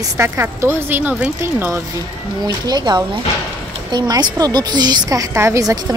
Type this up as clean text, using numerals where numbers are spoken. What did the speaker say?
Está R$ 14,99. Muito legal, né? Tem mais produtos descartáveis aqui também.